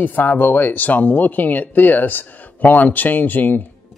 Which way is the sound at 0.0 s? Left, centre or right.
Left.